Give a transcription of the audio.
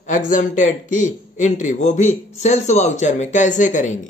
Exempted की entry, वो भी सेल्स वाउचर में कैसे करेंगे।